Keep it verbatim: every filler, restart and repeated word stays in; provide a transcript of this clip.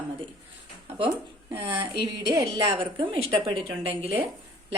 മതി. അപ്പം ഈ വീഡിയോ എല്ലാവർക്കും ഇഷ്ടപ്പെട്ടിട്ടുണ്ടെങ്കിൽ.